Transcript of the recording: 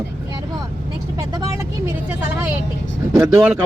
మీ అనుభవం. నెక్స్ట్ పెద్దవాళ్ళకి మీరు ఇచ్చే సలహా ఏంటి? పెద్దవాళ్ళకి.